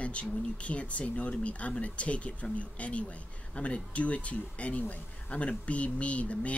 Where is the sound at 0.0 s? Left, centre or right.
Left.